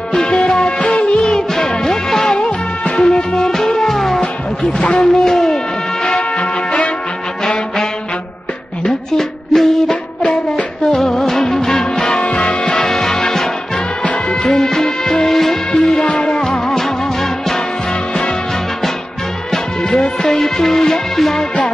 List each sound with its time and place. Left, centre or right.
0.1 s music: left
2.3 s music: left; by 4.2 s centre
4.9 s speech: centre
6.0 s music: left
8.8 s music: centre
12.0 s music: left
14.0 s music: left
16.0 s music: left; by 17.6 s centre
19.8 s music: centre